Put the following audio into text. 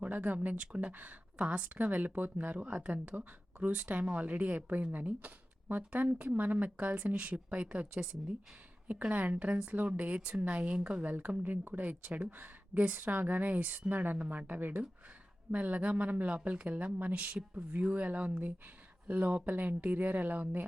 కూడా గమనించకుండా ఫాస్ట్గా వెళ్ళిపోతున్నారు అతనితో. Cruise time already అయిపోయిందని. మొత్తానికి మనం ఎక్కాల్సిన షిప్ అయితే వచ్చేసింది. ఇక్కడ ఎంట్రన్స్లో డేట్స్ ఉన్నాయి. ఇంకా welcome drink కూడా ఇచ్చాడు. గెస్ట్ రాగానే ఇస్తున్నాడు అన్నమాట వీడు. మెల్లగా మనం లోపలికి వెళ్దాం. మన షిప్ వ్యూ ఎలా ఉంది, లోపల ఇంటీరియర్ ఎలా ఉంది.